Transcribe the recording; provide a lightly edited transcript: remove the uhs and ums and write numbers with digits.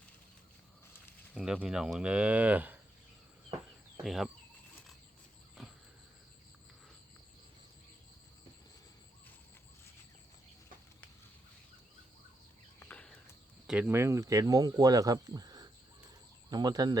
เด้อพี่น้องเบิ่งเด้อ นี่ครับ 7 โมง 7 โมงกว่าแล้วครับ ยังบ่ทัน